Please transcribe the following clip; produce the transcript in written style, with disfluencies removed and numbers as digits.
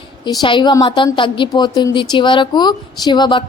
శైవ మతం తగ్గిపోతుంది. చివరకు శివభక్తి.